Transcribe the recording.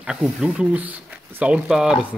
Akku-Bluetooth Soundbar, das ist